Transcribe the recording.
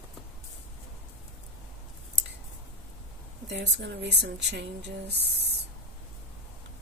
There's going to be some changes.